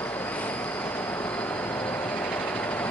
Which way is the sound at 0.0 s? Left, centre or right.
Left.